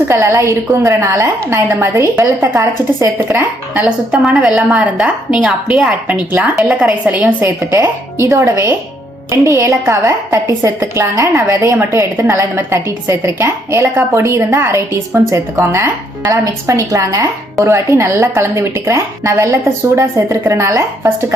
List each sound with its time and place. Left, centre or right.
0.1 s a woman's voice: right
4.2 s a woman's voice: centre
6.6 s a woman's voice: centre
7.4 s a woman's voice: right